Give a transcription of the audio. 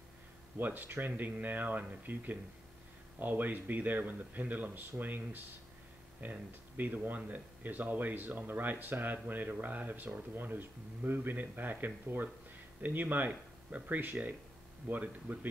what's trending now, and if you can always be there when the pendulum swings and be the one that is always on the right side when it arrives, or the one who's moving it back and forth, then you might appreciate what it would be.